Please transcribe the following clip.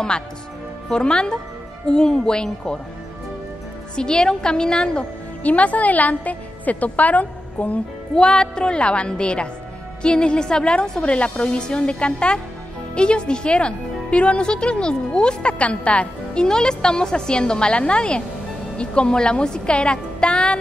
Matos, formando un buen coro. Siguieron caminando y más adelante se toparon con cuatro lavanderas, quienes les hablaron sobre la prohibición de cantar. Ellos dijeron: "Pero a nosotros nos gusta cantar y no le estamos haciendo mal a nadie". Y como la música era tan